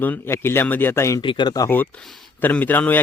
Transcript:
या किल्ल्यामध्ये आता एंट्री करत आहोत. तर मित्रांनो, या